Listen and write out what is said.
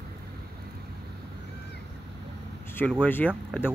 شفتوا الواجهة؟ هذا.